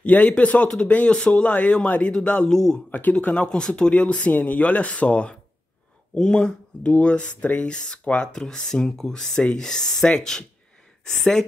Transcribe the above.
E aí, pessoal, tudo bem? Eu sou o Laê, o marido da Lu, aqui do canal Consultoria Luciene. E olha só, 1, 2, 3, 4, 5, 6, 7. 7.